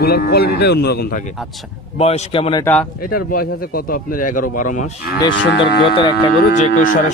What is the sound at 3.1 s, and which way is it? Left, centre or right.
Speech, left.